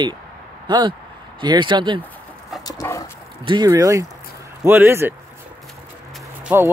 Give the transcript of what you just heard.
Huh? Do you hear something? Do you really? What is it? Oh,